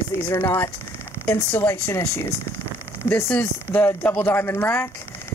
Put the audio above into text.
These are not installation issues. This is the double diamond rack.